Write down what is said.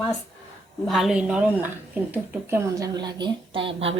মাছ ভালোই নরম না, কিন্তু একটু কেমন যেন লাগে, তাই ভাবলাম।